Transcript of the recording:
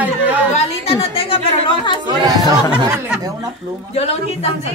Yo alita no tengo, pero lonjas sí. Es una pluma. Yo lonjitas.